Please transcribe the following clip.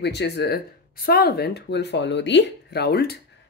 Which is a solvent, will follow the Raoult